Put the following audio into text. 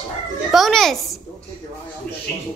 Bonus! Machine.